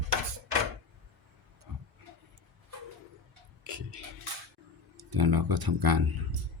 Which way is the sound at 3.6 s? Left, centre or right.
Right.